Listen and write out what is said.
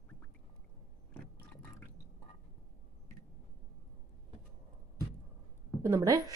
നമ്മുടെ